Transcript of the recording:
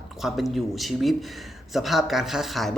ความเป็นอยู่ชีวิต สภาพการค้าขาย